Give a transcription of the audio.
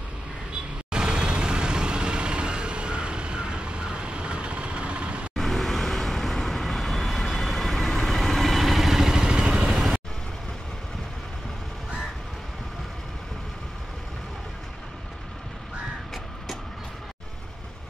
(no speech)